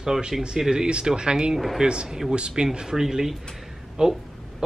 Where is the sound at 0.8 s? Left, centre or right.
Right.